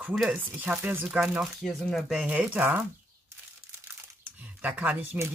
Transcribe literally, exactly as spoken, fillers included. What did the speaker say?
Coole ist, ich habe ja sogar noch hier so eine Behälter. Da kann ich mir die